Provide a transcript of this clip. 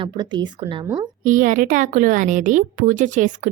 అప్పుడు తీసుకున్నాము. ఈ అరిటాకులు అనేది పూజ చేసుకునే.